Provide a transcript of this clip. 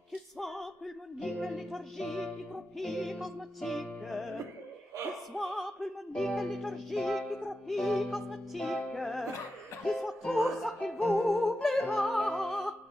Qu'il soit pulmonique, léthargique, hydropique, asthmatique. Qu'il soit pulmonique, léthargique, hydropique, asthmatique. Qu'il soit tout ce qu'il vous plaira.